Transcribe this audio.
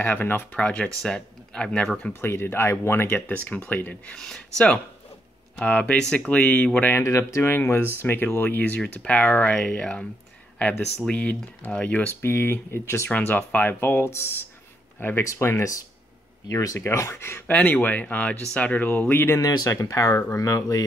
I have enough projects that I've never completed. I want to get this completed. So basically what I ended up doing was to make it a little easier to power. I have this lead USB. It just runs off 5 volts. I've explained this years ago. But anyway, I just soldered a little lead in there so I can power it remotely.